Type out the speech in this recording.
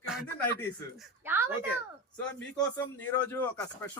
Nighties. Okay, so మీకోసం ఈ రోజు ఒక స్పెషల్.